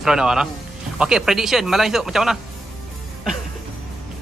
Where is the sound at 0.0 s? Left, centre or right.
Centre.